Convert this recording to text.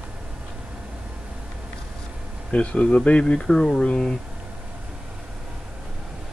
This is the baby girl room.